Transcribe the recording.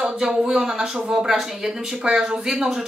Oddziałują na naszą wyobraźnię. Jednym się kojarzą z jedną rzeczą,